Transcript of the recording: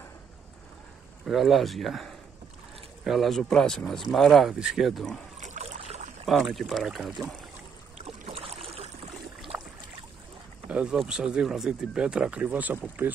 Γαλάζια, γαλαζοπράσινα, σμαράγδι σκέτο. Πάμε και παρακάτω. Εδώ που σας δείχνω αυτή την πέτρα, ακριβώς από πίσω.